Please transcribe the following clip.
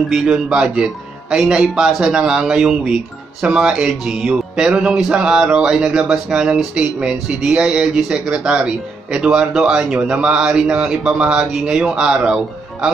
Billion budget ay naipasa na nga ngayong week sa mga LGU. Pero nung isang araw ay naglabas nga ng statement si DILG Secretary Eduardo Año na maaari na ngang ipamahagi ngayong araw ang